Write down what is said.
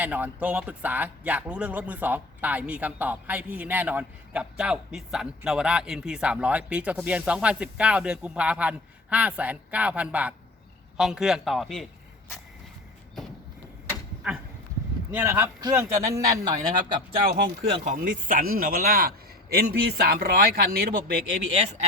นอน โทรมาปรึกษาอยากรู้เรื่องรถมือสองต่ายมีคำตอบให้พี่แน่นอนกับเจ้านิสสันนาวาร่า NP 300 ปีจดทะเบียน 2019 เดือนกุมภาพันธ์ 59,000 บาท ห้องเครื่องต่อพี่ อ่ะ เนี่ยนะครับ เครื่องจะแน่น ๆ หน่อยนะครับ กับเจ้าห้องเครื่องของนิสสันนาวาร่า NP 300 คันนี้ระบบเบรก ABS.